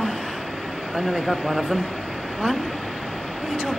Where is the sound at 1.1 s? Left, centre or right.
Centre.